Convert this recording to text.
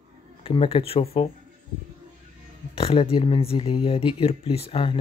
كما كتشوفوا الدخلة ديال المنزل هي هذه R+1. هنا.